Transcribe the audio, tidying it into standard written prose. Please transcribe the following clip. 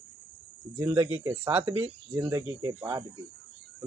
जिंदगी के साथ भी, जिंदगी के बाद भी।